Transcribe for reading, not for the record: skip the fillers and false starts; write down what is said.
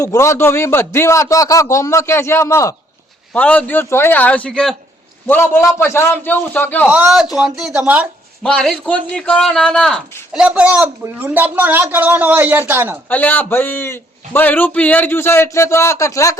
ઉઘરો ધોવી બધી વાતો આખા ગામમાં કે છે. આમાં મારો દિવસ ચોઈ આવ્યો છે કે બોલો બોલો, પછારામ કેવું છે કયો? બસ શાંતિ, તમાર? મારી જ ખોજ નહીં કરો ના ના. એટલે પણ આ લુંડાપનો ના કરવાનો હોય યાર તાને. અલ્યા ભાઈ, બૈરું પિયર જ્યું છે એટલે તો આ કટલા.